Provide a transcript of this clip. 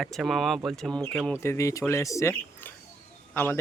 আচ্ছা মামা বলছে মুখে মুতে দিয়ে চলে এসছে আমাদের।